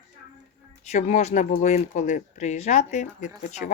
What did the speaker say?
Щоб можна було інколи приїжджати, відпочивати.